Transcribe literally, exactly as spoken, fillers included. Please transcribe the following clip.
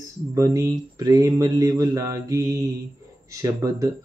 बनी प्रेम लिव लागी, शब्द।